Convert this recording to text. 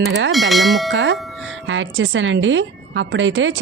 చిన్నగా బెల్లం ముక్క యాడ్ చేశానండి. అప్పుడైతే.